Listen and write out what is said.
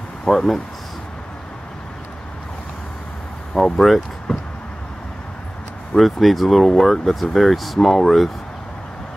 Apartments. All brick. Roof needs a little work, but it's a very small roof.